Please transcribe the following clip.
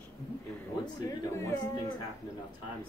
And once things happen enough times,